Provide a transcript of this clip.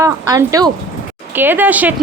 అంటూ కేదార్.